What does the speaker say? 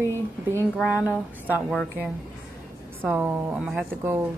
Bean grinder stopped working, so I'm gonna have to go